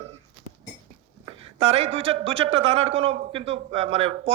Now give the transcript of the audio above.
তার এই দু চারটা দানার কোনো কিন্তু মানে।